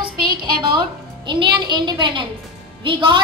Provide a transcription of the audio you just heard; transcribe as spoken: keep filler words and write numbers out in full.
Speak about Indian independence. We got.